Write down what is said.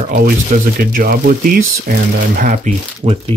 Always does a good job with these, and I'm happy with the